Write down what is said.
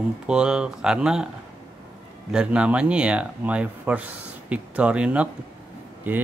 Kumpul karena dari namanya ya, My First Victorinox. Jadi